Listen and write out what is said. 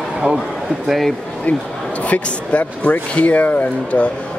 How did they fix that brick here? And